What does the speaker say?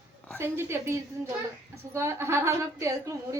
செஞ்சுட்டு எப்படி இருக்குன்னு சொல்லுவேன். சுகா ஆராதனா குட்டி அதுக்குள்ள மூடி.